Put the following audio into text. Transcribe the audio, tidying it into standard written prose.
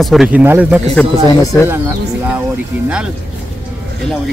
Originales, ¿no? Que se empezaron a hacer. La original. Es la original.